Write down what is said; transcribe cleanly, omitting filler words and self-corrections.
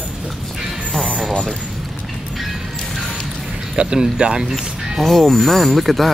Oh, brother. Got them diamonds. Oh man, look at that.